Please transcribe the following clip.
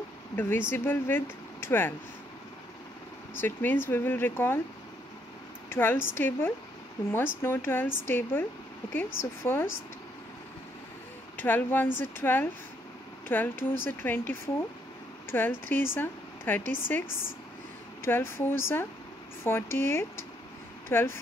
Divisible with 12. So it means we will recall 12's table. You must know 12's table. Okay, so first 12 ones are 12, 12 twos are 24, 12 threes are 36, 12 fours are 48, 12